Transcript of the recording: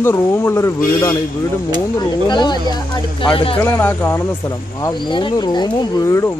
റൂമുള്ളൊരു വീടാണ്. ഈ വീട് 3 റൂമും അടുക്കളയാണ് ആ കാണുന്ന സ്ഥലം. ആ 3 റൂമും വീടും.